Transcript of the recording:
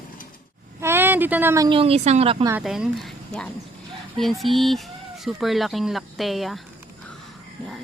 And dito naman yung isang rack natin. Yan. Yan si super laking lactea. Yan.